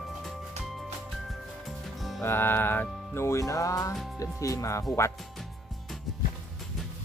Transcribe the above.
Và nuôi nó đến khi mà thu hoạch.